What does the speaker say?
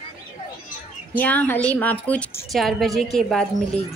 यहाँ हलीम आपको 4 बजे के बाद मिलेगी।